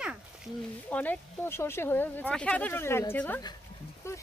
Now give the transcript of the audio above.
অনেক তো সর্ষে হয়ে গেছে, অসাধারণ লাগছে গো। খুব।